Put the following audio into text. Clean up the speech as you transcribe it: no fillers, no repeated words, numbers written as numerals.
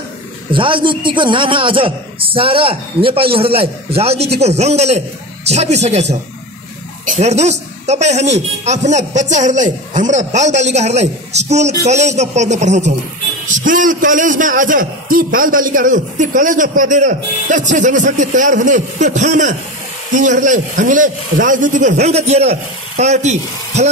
राजनीतिको नाममा आज सारा नेपालीहरूलाई राजनीतिको रङ्गले छापिसकेको छ। हेर्नुहोस्, तपाईँ हामी आफ्ना बच्चाहरूलाई, हाम्रा बालबालिकाहरूलाई स्कुल कलेजमा पढ्न पठाउँछौँ। स्कुल कलेजमा आज ती बालबालिकाहरू ती कलेजमा पढेर दक्ष जनशक्ति तयार हुने त्यो ठाउँमा तिनीहरूलाई हामीले राजनीतिको रङ्ग दिएर पार्टी।